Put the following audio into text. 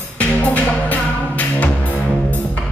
อมบักพร้าว